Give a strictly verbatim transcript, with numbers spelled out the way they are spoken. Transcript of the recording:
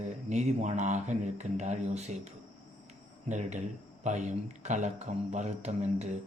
நீதிமானாக நிற்கின்றார் யோசேப்பு. நெருடல், பயம், கலக்கம், வருத்தம் என்று.